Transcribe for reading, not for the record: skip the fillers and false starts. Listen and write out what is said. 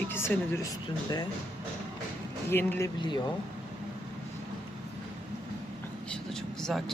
2 senedir üstünde. Yenilebiliyor. Şu da çok güzel.